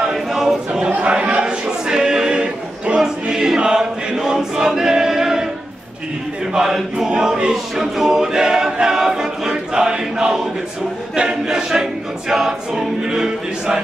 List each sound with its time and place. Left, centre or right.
0.0 s choir: centre
0.8 s a sound: right
3.0 s choir: centre
6.5 s a capella: centre